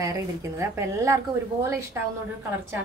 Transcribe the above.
Wear ചെയ്തിരിക്കുന്നത്. അപ്പോൾ എല്ലാവർക്കും ഒരുപോലെ ഇഷ്ടമാവുന്ന ഒരു കളർ.